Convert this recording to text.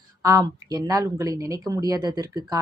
ஆம், என்னால் உங்களை நினைக்க முடியாததற்கு.